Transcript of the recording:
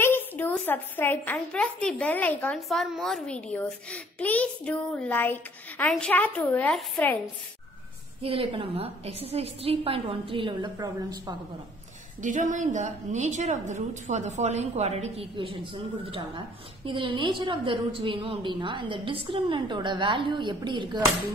Please do subscribe and press the bell icon for more videos. Please do like and share to your friends. இதில் இப்போ நம்ம exercise 3.13 உள்ள problems பார்க்க போகிறோம். Determine the nature of the roots for the following quadratic equations கொடுத்துட்டாங்க. இதில் nature of the roots வேணும் அப்படின்னா இந்த டிஸ்கிரிமினன்ட்டோட வேல்யூ எப்படி இருக்கு அப்படின்னு.